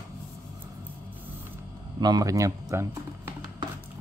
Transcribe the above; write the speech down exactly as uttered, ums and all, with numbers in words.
Nomornya bukan.